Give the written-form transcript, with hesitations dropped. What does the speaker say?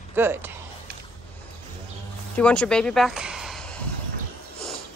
Good. Do you want your baby back?